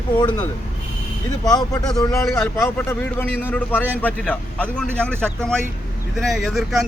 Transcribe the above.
ഓടുന്നത്. ഇത് പാവപ്പെട്ട തൊഴിലാളി, പാവപ്പെട്ട വീട് പണിയുന്നവരോട് പറയാൻ പറ്റില്ല. അതുകൊണ്ട് ഞങ്ങൾ ശക്തമായി ഇതിനെ എതിർക്കാൻ.